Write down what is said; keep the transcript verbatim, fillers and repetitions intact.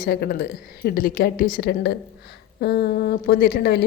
വെച്ചേക്കണത്. ഇഡ്ഡലിക്ക് ആട്ടി വെച്ചിട്ടുണ്ട്. പൊന്തിയിട്ടുണ്ട് വലിയ.